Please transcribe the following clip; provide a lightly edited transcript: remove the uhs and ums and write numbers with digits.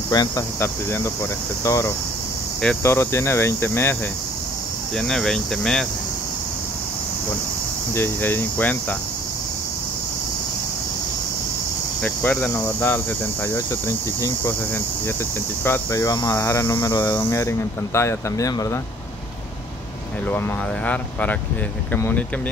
50 se está pidiendo por este toro. El toro tiene 20 meses. Tiene 20 meses. Por 16.50. Recuérdenos, ¿verdad? Al 78 35 67 84. Ahí vamos a dejar el número de don Erin en pantalla también, ¿verdad? Ahí lo vamos a dejar para que se comuniquen bien.